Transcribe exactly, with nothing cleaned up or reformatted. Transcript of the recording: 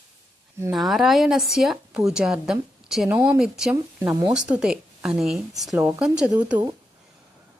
నారాయణస్య పూజార్థం చెనోమిత్యం నమోస్తుతే అనే శ్లోకం చదువుతూ.